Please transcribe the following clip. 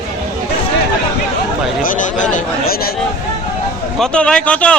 কত ভাই, কত?